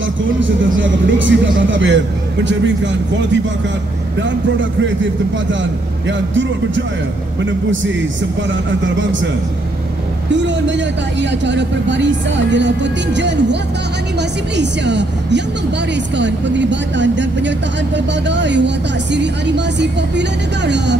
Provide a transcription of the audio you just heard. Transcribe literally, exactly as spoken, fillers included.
Pelakon serta tenaga produksi belakang tabir mencerminkan kualiti bakat dan produk kreatif tempatan yang turut berjaya menembusi sempadan antarabangsa. Turut menyertai acara perbarisan ialah kontingen Watak Animasi Malaysia yang membariskan penglibatan dan penyertaan pelbagai watak siri animasi popular negara.